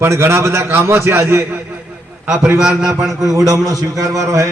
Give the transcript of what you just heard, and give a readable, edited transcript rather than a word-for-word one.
પણ ઘણા બધા કામો છે આજે. આ પરિવારના પણ કોઈ ઓઢમણો સ્વીકારવાનો હે.